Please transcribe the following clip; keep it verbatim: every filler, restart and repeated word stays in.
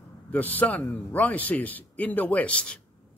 The sun rises in the west.